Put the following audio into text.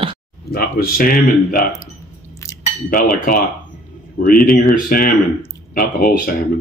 That was salmon that Bella caught. We're eating her salmon. Not the whole salmon.